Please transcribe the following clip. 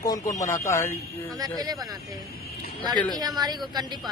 कौन कौन बनाता है? हम अकेले बनाते हैं। लड़की हमारी कंडी।